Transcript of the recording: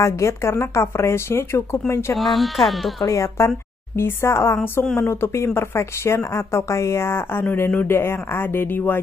Kaget karena coveragenya cukup mencengangkan tuh, kelihatan bisa langsung menutupi imperfection atau kayak noda-noda yang ada di wajah.